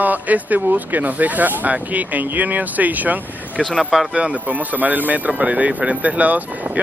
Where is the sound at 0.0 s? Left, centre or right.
Right.